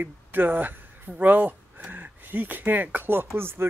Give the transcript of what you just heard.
Well, he can't close the